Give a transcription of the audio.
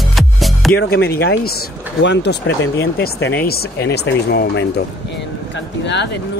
Quiero que me digáis cuántos pretendientes tenéis en este mismo momento. En cantidad, en